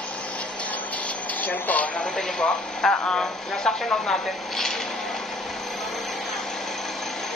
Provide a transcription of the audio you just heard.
Yan po, nakita niyo po? Oo. Yan. Sinasuction out natin.